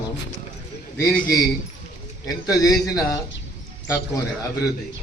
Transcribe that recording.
దీనికి ఎంత చేసినా తక్కువనే అభివృద్ధి.